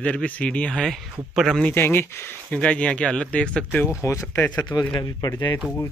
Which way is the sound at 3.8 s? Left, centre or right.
Left.